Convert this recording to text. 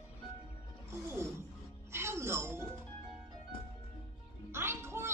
Oh, hello. I'm Coraline.